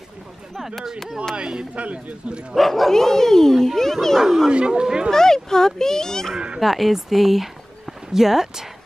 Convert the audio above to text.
Very high intelligence. Hey, hey. Hi, puppy. That is the yurt.